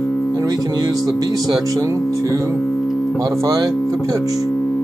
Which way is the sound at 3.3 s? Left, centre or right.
Right.